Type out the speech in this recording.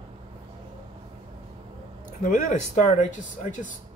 And the way that I start, I just